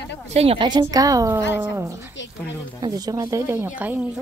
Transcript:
Saib nyuam qaib tsheej kab os. Ntxim tsuas nqa tau ib co nyuam qaib.